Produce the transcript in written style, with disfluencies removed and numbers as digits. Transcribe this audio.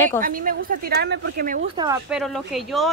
A mí me gusta tirarme porque me gusta, va, pero lo que yo